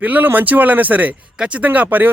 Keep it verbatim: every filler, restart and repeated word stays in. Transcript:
పిల్లలు మంచి వాళ్ళైనా సరే ఖచ్చితంగా పర్యవ.